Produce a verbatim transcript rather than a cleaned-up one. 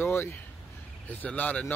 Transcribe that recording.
It's a lot of